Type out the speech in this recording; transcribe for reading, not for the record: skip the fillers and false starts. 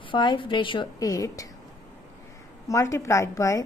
5 ratio 8 multiplied by